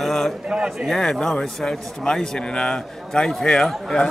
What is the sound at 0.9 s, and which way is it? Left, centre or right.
A man's voice, centre.